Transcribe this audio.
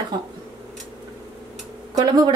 குழம்பு.